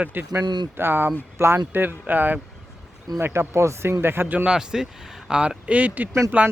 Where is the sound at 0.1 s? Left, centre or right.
Right.